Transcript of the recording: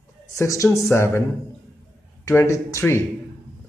16 7 23.